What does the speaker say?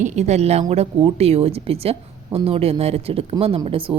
ഇതെല്ലാം കൂടെ കൂട്ടി യോജിപ്പിച്ച് ഒന്നുകൂടി ഒന്ന് അരച്ചെടുക്കുമ്പോൾ നമ്മുടെ